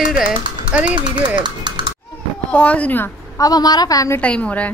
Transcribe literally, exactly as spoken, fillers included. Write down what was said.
हिल रहा है। अरे ये वीडियो है। पॉज नहीं हुआ। अब हमारा फैमिली टाइम हो रहा है।